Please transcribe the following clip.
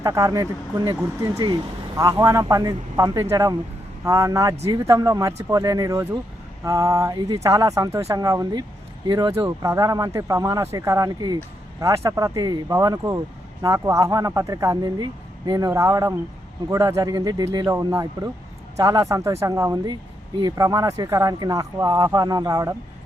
కార్మికుడిని గుర్తించి ఆహ్వానం పంపించడం నా జీవితంలో మర్చిపోలేని రోజు. ఇది చాలా సంతోషంగా ఉంది. ఈరోజు ప్రధానమంత్రి ప్రమాణ స్వీకారానికి రాష్ట్రపతి భవన్కు నాకు ఆహ్వాన పత్రిక అందింది. నేను రావడం కూడా జరిగింది. ఢిల్లీలో ఉన్న ఇప్పుడు చాలా సంతోషంగా ఉంది ఈ ప్రమాణ స్వీకారానికి నాకు ఆహ్వానం రావడం.